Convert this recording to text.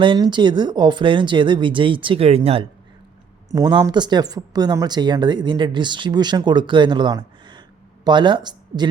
ഓൺലൈനും ചെയ്ത് ഓഫ്ലൈനും ചെയ്ത് വിജയിച്ച് കഴിഞ്ഞാൽ മൂന്നാമത്തെ സ്റ്റെപ്പ് നമ്മൾ ചെയ്യേണ്ടത് ഇതിന്റെ ഡിസ്ട്രിബ്യൂഷൻ കൊടുക്കുക എന്നുള്ളതാണ്. പല.